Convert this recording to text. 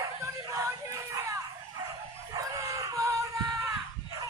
Itu di bawah dia. Itu di bawah.